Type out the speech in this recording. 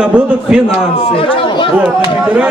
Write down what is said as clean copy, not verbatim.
Будут финансы. Вот, на.